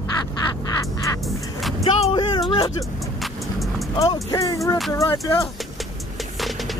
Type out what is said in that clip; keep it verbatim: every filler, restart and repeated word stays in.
Go ahead, Richard. Oh, King Richard right there.